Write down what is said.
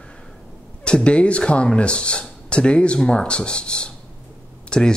Today's communists, today's Marxists, today's